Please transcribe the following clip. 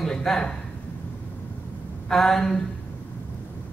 Like that. And